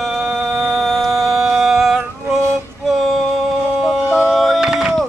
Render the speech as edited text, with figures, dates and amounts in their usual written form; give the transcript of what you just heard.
Rokoi.